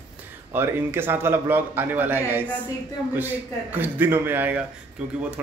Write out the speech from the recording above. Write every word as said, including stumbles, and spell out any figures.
और इनके साथ वाला ब्लॉग आने वाला है गाइस, देखते हैं, कुछ कुछ दिनों में आएगा, क्योंकि वो थोड़ा।